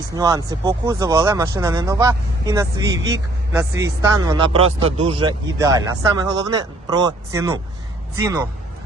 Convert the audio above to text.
Нюанси по кузову, але машина не нова і на свій вік, на свій стан вона просто дуже ідеальна. А саме головне про ціну. Ціну.